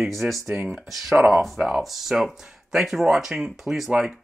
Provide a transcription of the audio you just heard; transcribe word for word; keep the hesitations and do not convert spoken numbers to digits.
Existing shutoff valves. So thank you for watching. Please like,